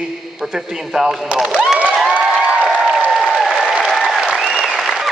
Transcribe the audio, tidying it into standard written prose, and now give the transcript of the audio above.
For $15,000.